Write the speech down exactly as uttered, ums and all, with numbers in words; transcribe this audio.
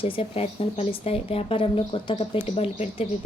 చేసే ప్రయత్నాలు ఫలిస్తాయి. వ్యాపారంలో కొత్తగా పెట్టుబడులు పెడితే.